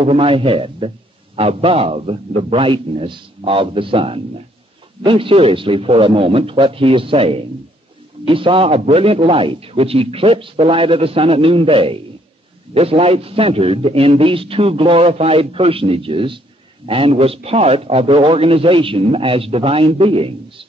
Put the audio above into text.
Over my head, above the brightness of the sun. Think seriously for a moment what he is saying. He saw a brilliant light which eclipsed the light of the sun at noonday. This light centered in these two glorified personages and was part of their organization as divine beings.